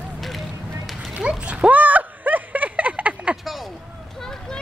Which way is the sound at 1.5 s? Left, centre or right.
Right.